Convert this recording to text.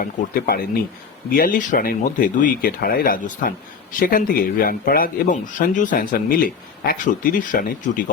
করতে পারেননি। 42 রানের মধ্যে 2 উইকেট হারায় রাজস্থান। সেখান থেকে রিয়ান পরাগ এবং সঞ্জু স্যামসন মিলে 130 রানের জুটি।